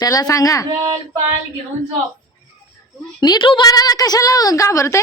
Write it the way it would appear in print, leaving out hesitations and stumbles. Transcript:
त्याला सांगा. पाल घेऊन झोप. नीट उभा राहा ना, कशाला घाबरते?